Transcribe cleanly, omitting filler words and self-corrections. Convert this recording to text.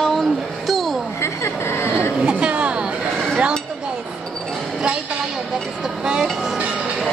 Round 2. Round 2, guys. Try pa lang yun. That is the first.